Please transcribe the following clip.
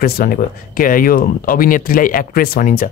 भनेको के? यो अभिनेत्रीलाई एक्ट्रेस भनिन्छ।